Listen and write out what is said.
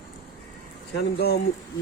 Kendim daha